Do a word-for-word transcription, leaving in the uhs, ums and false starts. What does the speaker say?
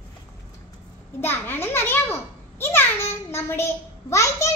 ഇതാരാണെന്നറിയാമോ? ഇതാണ് നമ്മുടെ വൈക്കൽ.